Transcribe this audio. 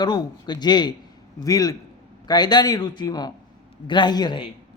કરવું કે જે વિલ કાયદાની રુચિમાં ગ્રાહ્ય રહે.